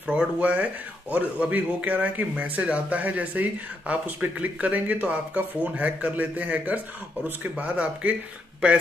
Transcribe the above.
Fraud हुआ है। और अभी हो क्या रहा है कि मैसेज आता है, जैसे ही आप उस पर क्लिक करेंगे तो आपका फ़ोन हैक कर लेते हैं हैकर्स और उसके बाद आपके पैसे।